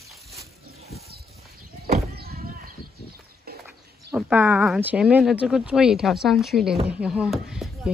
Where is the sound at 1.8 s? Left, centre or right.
Right.